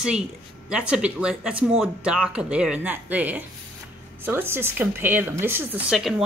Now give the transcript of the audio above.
See, that's a bit less, that's more darker there and that there. So let's just compare them. This is the second one.